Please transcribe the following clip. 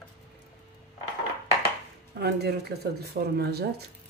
غنديرو 3 د الفرماجات.